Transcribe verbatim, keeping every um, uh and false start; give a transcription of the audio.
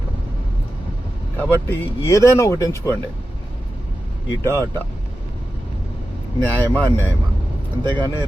కాబట్టి ఏదైనా ఒకటి ఎంచుకోండి, ఇటా అటా, న్యాయమా అన్యాయమా, అంతేగాని.